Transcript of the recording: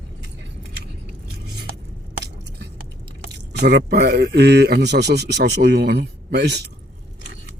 Sarap pa, eh, ano, sausaw yung ano, mais.